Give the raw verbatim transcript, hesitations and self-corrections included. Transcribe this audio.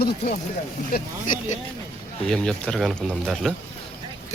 ఏం చెప్తారు కనుక్కుందాం ధరలు.